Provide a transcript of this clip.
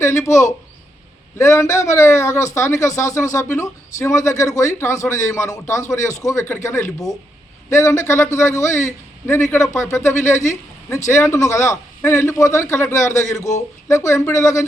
వెళ్ళిపో, లేదంటే మరి అక్కడ స్థానిక శాసనసభ్యులు శ్రీనివాస్ దగ్గరికి పోయి ట్రాన్స్ఫర్ చేయమను, ట్రాన్స్ఫర్ చేసుకో, ఎక్కడికైనా వెళ్ళిపో. లేదంటే కలెక్టర్ దగ్గరికి పోయి నేను ఇక్కడ పెద్ద విలేజ్ నేను చేయంటున్నావు కదా, నేను వెళ్ళిపోతాను కలెక్టర్ గారి దగ్గరికి, లేకపోతే ఎంపీ దగ్గర.